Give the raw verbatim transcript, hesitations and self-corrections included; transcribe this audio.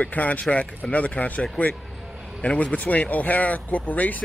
Quick contract, another contract quick. And it was between O'Hara Corporation.